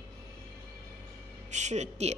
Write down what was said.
10点。